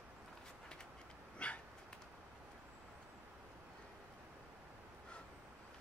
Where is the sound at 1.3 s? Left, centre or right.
Left.